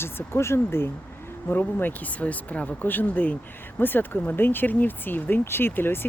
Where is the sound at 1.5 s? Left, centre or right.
Left.